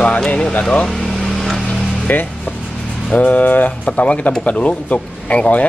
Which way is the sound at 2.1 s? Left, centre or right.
Left.